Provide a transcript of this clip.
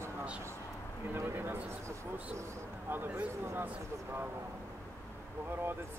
Наших. І не веди нас у спокусу, але визволи нас від лукавого. Богородице,